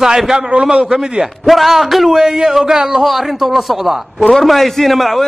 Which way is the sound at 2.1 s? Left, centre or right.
Centre.